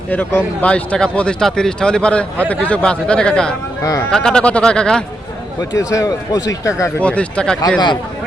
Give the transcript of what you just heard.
এরকম 22 টাকা, 25 টাকা, 30 টাকা হলে পারে হয়তো কিছু বাঁচবে, তাই না কাকা? হ্যাঁ। কাকাটা কত কয় কাকা? 25 টাকা। 25 টাকা কেজি।